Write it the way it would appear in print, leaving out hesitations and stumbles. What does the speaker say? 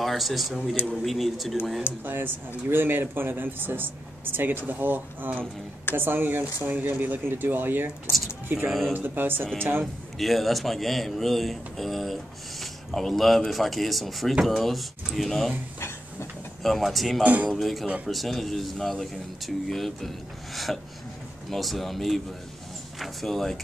Our system, we did what we needed to do. Win. Plays, you really made a point of emphasis to take it to the hole. That's something you're going to be looking to do all year. Just keep driving into the post, set the tone. Yeah, that's my game, really. I would love if I could hit some free throws, you know, help my team out a little bit because our percentage is not looking too good, but mostly on me. But I feel like.